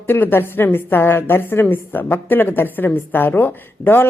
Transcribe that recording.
భక్తులకు దర్శనమిస్తారు. డోలా.